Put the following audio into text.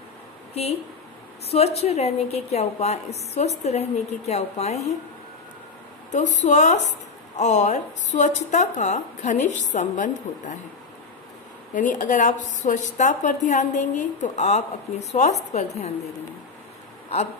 कि स्वच्छ रहने के क्या उपाय, स्वस्थ रहने के क्या उपाय हैं। तो स्वस्थ और स्वच्छता का घनिष्ठ संबंध होता है, यानी अगर आप स्वच्छता पर ध्यान देंगे तो आप अपने स्वास्थ्य पर ध्यान दे रहे हैं। आप।